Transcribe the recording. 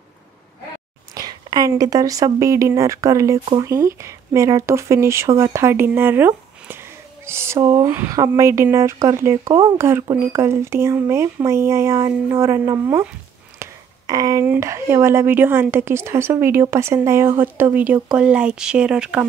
And इधर सब भी डिनर कर ले को ही, मेरा तो फिनिश होगा था डिनर। सो अब मैं डिनर कर ले को घर को निकलती हूँ मैं, अयान और अनम। एंड ये वाला वीडियो यहाँ तक ही था। सो वीडियो पसंद आया हो तो वीडियो को लाइक, शेयर और कमेंट।